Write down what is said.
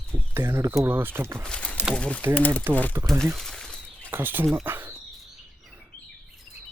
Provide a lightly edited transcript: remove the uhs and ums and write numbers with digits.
தேன் எடுக்க இவ்வளோ கஷ்டம். ஒவ்வொரு தேன் எடுத்து வரத்துக்குள்ளாரையும் கஷ்டம்தான்.